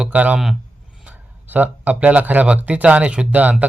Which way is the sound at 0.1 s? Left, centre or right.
Right.